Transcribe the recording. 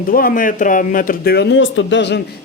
2 метра, метр 90, даже.